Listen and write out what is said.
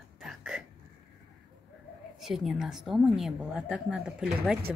Так. Сегодня нас дома не было, а так надо поливать.